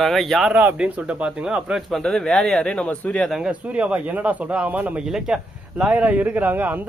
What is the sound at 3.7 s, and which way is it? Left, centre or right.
Speech, right.